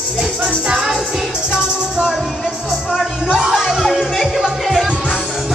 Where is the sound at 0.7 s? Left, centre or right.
Centre.